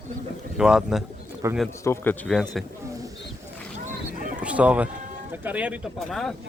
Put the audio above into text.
Ładne. To pewnie stówkę czy więcej. Pocztowe. Te kariery to pana?